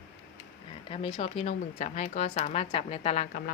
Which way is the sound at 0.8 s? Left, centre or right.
Left.